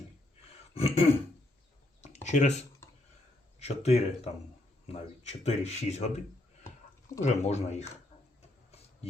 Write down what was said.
Через 4, там, навіть 4-6 годин вже можна їх.